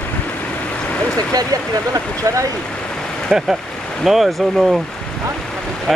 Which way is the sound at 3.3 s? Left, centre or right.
Centre.